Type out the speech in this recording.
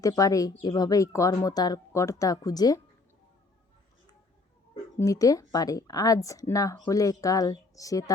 পারে। এভাবেই কর্ম তার কর্তা খুঁজে নিতে পারে। আজ না হলে কাল সে।